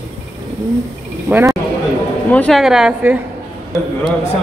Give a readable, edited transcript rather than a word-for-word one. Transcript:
Bueno, muchas gracias.